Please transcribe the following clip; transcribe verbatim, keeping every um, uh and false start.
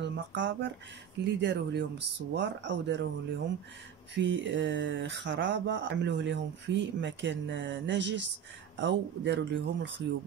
المقابر اللي داروه لهم الصور أو داروه لهم في آه، خرابة، عملوه لهم في مكان نجس، أو داروا لهم الخيوب.